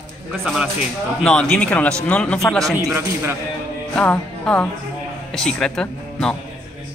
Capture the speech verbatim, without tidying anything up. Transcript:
Questa me la sento. No, dimmi che non la non, non farla sentire. Vibra, Vibra, vibra. Ah, ah. È secret? No.